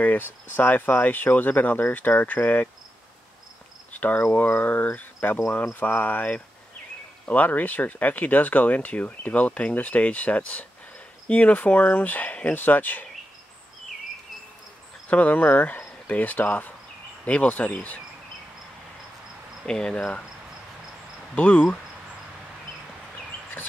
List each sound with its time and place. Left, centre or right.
0.0 s speech: left
4.0 s speech: left
15.0 s speech: left
19.6 s speech: centre
21.4 s speech: left